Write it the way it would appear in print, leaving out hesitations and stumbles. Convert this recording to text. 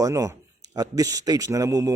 Ano, at this stage na namumunga.